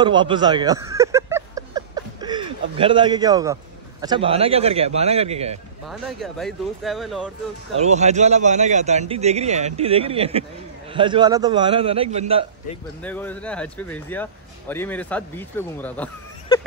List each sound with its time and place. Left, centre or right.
0.0 s a sound: centre
4.0 s a man's voice: centre
5.9 s speech: centre
7.7 s a man's voice: centre
13.0 s speech: centre